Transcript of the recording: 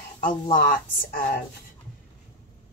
A lot of